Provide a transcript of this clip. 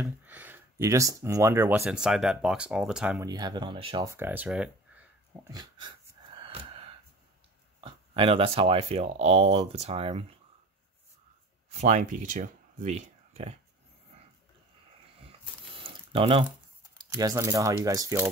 You just wonder what's inside that box all the time when you have it on a shelf, guys, right? I know that's how I feel all the time. Flying Pikachu V. Okay. No, no. You guys let me know how you guys feel.